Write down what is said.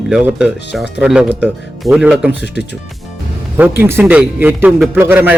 ശാസ്ത്രലോകത്ത് കോലിളക്കം സൃഷ്ടിച്ചു. ഹോക്കിങ്സിന്റെ ഏറ്റവും വിപ്ലവകരമായ